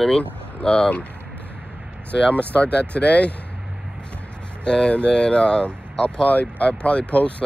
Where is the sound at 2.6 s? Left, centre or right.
Left.